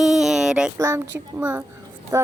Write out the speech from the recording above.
Reklam çıkma.